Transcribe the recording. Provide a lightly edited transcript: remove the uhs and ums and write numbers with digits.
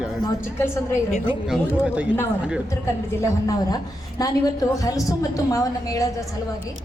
ನಾವು ಚಿಕ್ಕಲಸಂದ್ರ ಇರೋದು, ಊರು ಹೊನ್ನಾವರ, ಉತ್ತರ ಕನ್ನಡ ಜಿಲ್ಲೆ ಹೊನ್ನಾವರ. ನಾನಿವತ್ತು ಹಲಸು ಮತ್ತು ಮಾವಿನ ಮೇಳದ ಸಲುವಾಗಿ.